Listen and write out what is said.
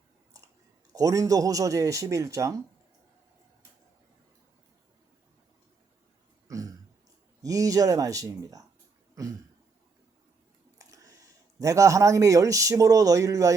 고린도후서 제11장 2절의 말씀입니다. 내가 하나님의 열심으로 너희를 위하여